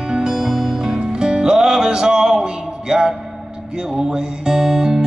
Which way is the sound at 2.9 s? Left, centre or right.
Centre.